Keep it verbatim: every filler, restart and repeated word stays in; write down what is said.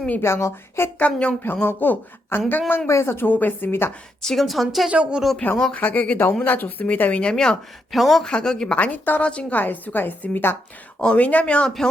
병어, 횟감용 병어고 안강망배에서 조업했습니다. 지금 전체적으로 병어 가격이 너무나 좋습니다. 왜냐면 병어 가격이 많이 떨어진 거 알 수가 있습니다. 어, 왜냐면 병